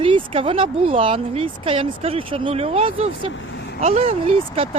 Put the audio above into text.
Англійська, вона була англійська, я не скажу, що нульова зовсім, але англійська.